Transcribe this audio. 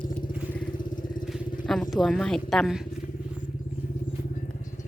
เอาหมักถั่วมาให้ตำ